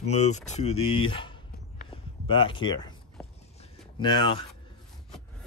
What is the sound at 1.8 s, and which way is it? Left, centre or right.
Walk, centre.